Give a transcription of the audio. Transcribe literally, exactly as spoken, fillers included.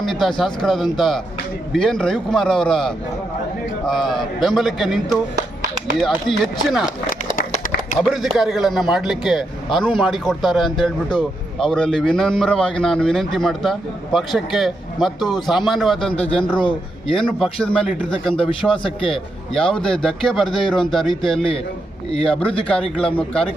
ಗೌರವಾನ್ವಿತ ಶಾಸಕರಾದಂಥ B N Ravikumar ಅವರ ಆ, ಬೆಂಬಲಕ್ಕೆ ನಿಂತು ಈ ಅತಿ ಹೆಚ್ಚಿನ ಅಭಿವೃದ್ಧಿ ಕಾರ್ಯಗಳನ್ನು ಮಾಡಲಿಕ್ಕೆ ಅನುವು ಮಾಡಿಕೊಡ್ತಾರೆ ಅಂತ ಹೇಳ್ಬಿಟ್ಟು ಅವರಲ್ಲಿ ವಿನಮ್ರವಾಗಿ ನಾನು ವಿನಂತಿ ಮಾಡ್ತಾ, ಪಕ್ಷಕ್ಕೆ ಮತ್ತು ಸಾಮಾನ್ಯವಾದಂಥ ಜನರು ಏನು ಪಕ್ಷದ ಮೇಲೆ ಇಟ್ಟಿರ್ತಕ್ಕಂಥ ವಿಶ್ವಾಸಕ್ಕೆ ಯಾವುದೇ ಧಕ್ಕೆ ಬರದೇ ಇರುವಂಥ ರೀತಿಯಲ್ಲಿ ಈ ಅಭಿವೃದ್ಧಿ ಕಾರ್ಯಗಳ ಕಾರ್ಯಕ್ರಮ.